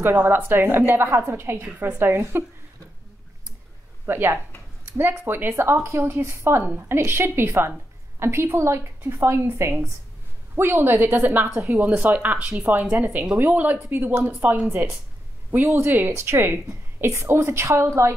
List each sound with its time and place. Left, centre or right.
0.1 s a woman's voice: right
4.0 s a woman's voice: right
6.6 s speech: right
7.0 s a woman's voice: right
11.5 s a woman's voice: right
11.8 s a woman's voice: right